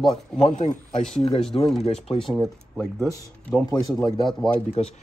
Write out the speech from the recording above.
But one thing I see you guys doing, you guys placing it like this. Don't place it like that. Why? Because